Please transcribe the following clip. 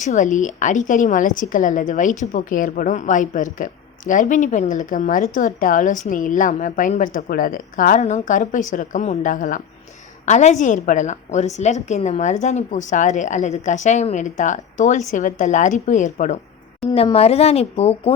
வலி, அடிக்கடி மலச்சிக்கல் அல்லது வயிற்றுப்போக்கு ஏற்படும் வாய்ப்பு இருக்குது. கர்ப்பிணி பெண்களுக்கு மருத்துவர்கிட்ட ஆலோசனை இல்லாமல் பயன்படுத்தக்கூடாது. காரணம், கருப்பை சுருக்கம் உண்டாகலாம், அலர்ஜி ஏற்படலாம். ஒரு சிலருக்கு இந்த மருதாணி பூ சாறு அல்லது கஷாயம் எடுத்தால் தோல் சிவத்தல், அரிப்பு ஏற்படும். இந்த மருதாணி பூ.